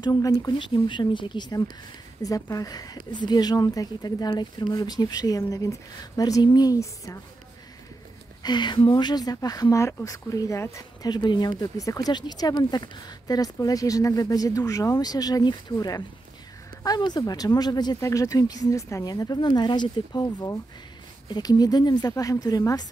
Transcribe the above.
Dżungla niekoniecznie muszę mieć jakiś tam zapach zwierzątek i tak dalej, który może być nieprzyjemny, więc bardziej miejsca. Może zapach Mar Oscuridad też będzie miał dopisek, chociaż nie chciałabym tak teraz polecieć, że nagle będzie dużo. Myślę, że niektóre. Albo zobaczę, może będzie tak, że Twin Peaks nie zostanie. Na pewno na razie typowo takim jedynym zapachem, który ma w